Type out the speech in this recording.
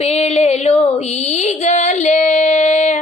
ಪೇಳೆಲೋ ಈಗಲೇ.